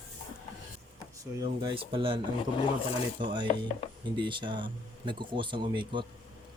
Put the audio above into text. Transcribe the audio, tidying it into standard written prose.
So yung guys pala, ang problema pala nito ay hindi siya nagkukusang umikot.